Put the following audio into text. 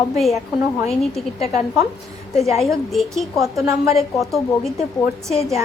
হবে, এখনও হয়নি টিকিটটা কনফার্ম। তো যাই হোক, দেখি কত নাম্বারে কত বগিতে পড়ছে।